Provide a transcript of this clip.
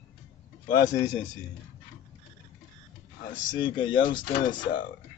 Fácil y sencillo. Así que ya ustedes saben.